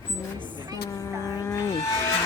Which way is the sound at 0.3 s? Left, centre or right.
Left.